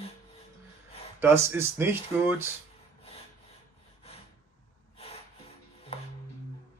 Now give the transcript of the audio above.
Das ist nicht gut.